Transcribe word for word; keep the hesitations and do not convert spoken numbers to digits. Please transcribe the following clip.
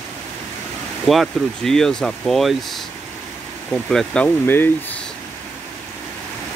Quatro dias após completar um mês.